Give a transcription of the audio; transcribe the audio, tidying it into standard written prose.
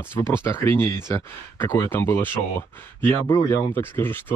Вы просто охренеете, какое там было шоу. Я был, я вам так скажу, что